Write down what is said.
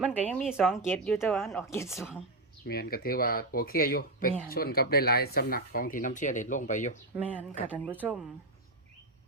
มันก็ยังมี27อยู่แต่ว่ามันออก72 แม่นก็ถือว่าโอเคอยู่ไป แม่น ชนกับได้หลายสำนักของที่น้ำเชี่ยได้ลงไปอยู่ แม่นค่ะท่านผู้ชม